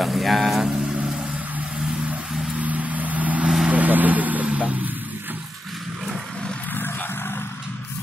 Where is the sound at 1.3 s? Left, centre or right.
Centre.